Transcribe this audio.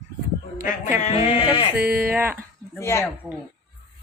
แคบหมูแคบเสือ ลูกแล้วกู